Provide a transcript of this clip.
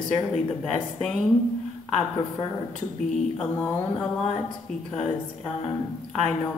Necessarily the best thing. I prefer to be alone a lot because I know